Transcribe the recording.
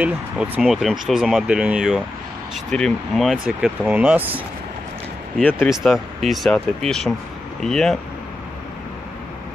Вот смотрим, что за модель у нее. 4 Matic, это у нас E350. Пишем E.